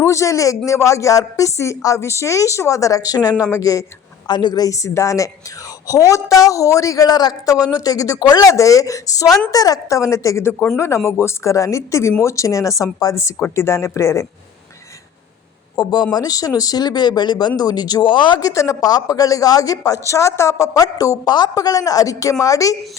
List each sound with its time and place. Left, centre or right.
0.0 s a woman's voice: left
4.3 s a woman's voice: left
15.7 s speech: left
18.3 s a woman's voice: left
20.8 s a woman's voice: left